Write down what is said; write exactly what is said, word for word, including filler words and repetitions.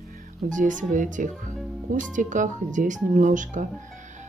Вот здесь в этих кустиках, здесь немножко.